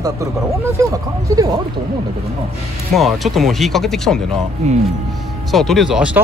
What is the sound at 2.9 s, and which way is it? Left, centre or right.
Speech, centre.